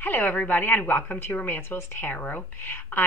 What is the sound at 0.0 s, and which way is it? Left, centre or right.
A woman's voice, left.